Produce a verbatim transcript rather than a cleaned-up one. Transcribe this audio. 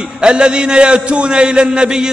الذين يأتون إلى النبي.